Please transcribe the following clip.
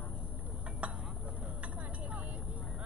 Come on, Higgy.